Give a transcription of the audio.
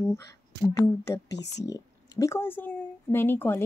Do the BCA, because in many colleges.